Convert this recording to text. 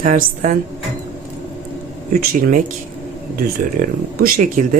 Tersten 3 ilmek düz örüyorum. Bu şekilde.